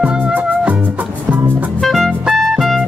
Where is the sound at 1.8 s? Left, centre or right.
Centre.